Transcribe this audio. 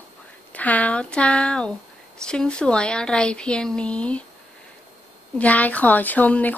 เท้าเจ้าช่างสวยอะไรเพียงนี้ ยายขอชมใน